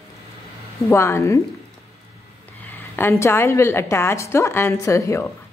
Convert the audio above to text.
1, and child will attach the answer here.